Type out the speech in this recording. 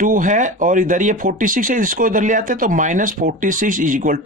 2 है और इधर ये 46 है, इसको इधर ले आते तो -46 is equal.